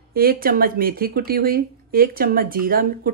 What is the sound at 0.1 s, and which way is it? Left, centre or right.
Speech, right.